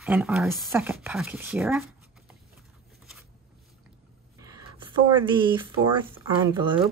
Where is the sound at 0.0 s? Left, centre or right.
Centre.